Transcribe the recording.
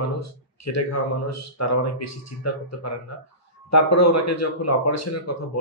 মানুষ, খেটে খাওয়া মানুষ, তারা অনেক বেশি চিন্তা করতে পারেন না। তারপরে ওনাকে যখন অপারেশনের কথা।